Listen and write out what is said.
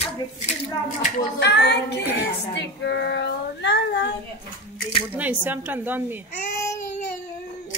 I kissed the girl. Mutna insiam tan dawn mi.